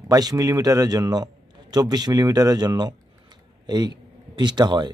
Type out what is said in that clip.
22 মিলিমিটারের জন্য, 24 মিলিমিটারের জন্য এই পিসটা হয়।